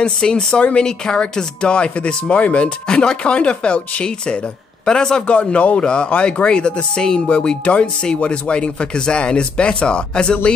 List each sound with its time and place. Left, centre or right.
0.0 s speech: centre